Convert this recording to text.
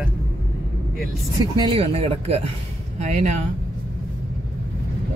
സിഗ്നലി വന്ന് കിടക്കുക. അയനാ.